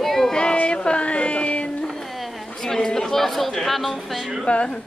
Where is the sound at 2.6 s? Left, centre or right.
Centre.